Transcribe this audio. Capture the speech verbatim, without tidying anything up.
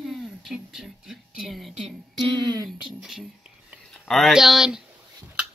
All right. Done.